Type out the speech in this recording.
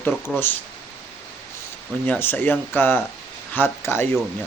Motocross. Unya sa iyang ka hot kaayo niya.